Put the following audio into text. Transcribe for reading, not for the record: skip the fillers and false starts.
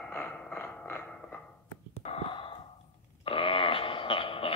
(no speech)